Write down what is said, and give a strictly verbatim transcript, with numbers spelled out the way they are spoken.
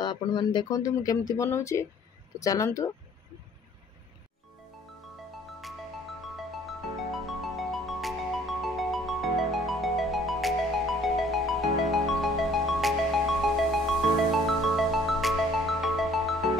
ଆପଣମାନେ ଦେଖନ୍ତୁ ମୁଁ କେମିତି ବନାଉଛି। ତ ଚାଲନ୍ତୁ।